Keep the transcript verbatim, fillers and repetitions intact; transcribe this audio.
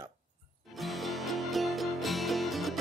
Up.